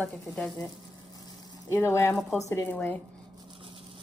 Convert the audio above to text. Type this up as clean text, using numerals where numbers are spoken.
If it doesn't. Either way, I'm gonna post it anyway.